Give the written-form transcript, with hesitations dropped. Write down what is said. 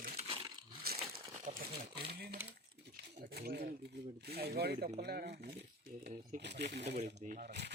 గ్రూప్లో పెడితే పడిద్ది.